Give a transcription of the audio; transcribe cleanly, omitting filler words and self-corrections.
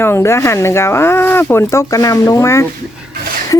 น้องเดือหันก็ว่าฝนตกกระหน่ำลงมา